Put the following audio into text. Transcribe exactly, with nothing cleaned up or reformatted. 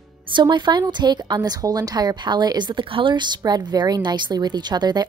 So my final take on this whole entire palette is that the colors spread very nicely with each other. They